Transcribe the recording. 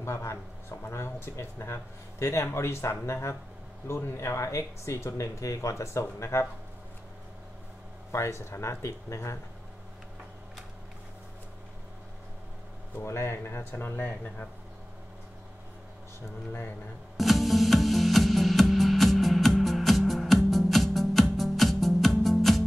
มภาพันธ์ 2561 นะครับ test amp Audison นะครับ รุ่น LRX 4.1K ก่อนจะส่งนะครับ ไฟสถานะติดนะฮะ ตัวแรกนะฮะ channel แรกนะครับ channel แรกนะฮะ